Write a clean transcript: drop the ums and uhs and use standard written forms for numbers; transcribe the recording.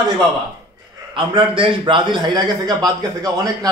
রে বাবা, আমরার দেশ ব্রাজিল হাইরা গেছে গা, বাদ গেছে গা, অনেক।